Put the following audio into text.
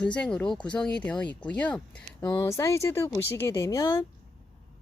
군생으로 구성이 되어 있고요. 사이즈도 보시게 되면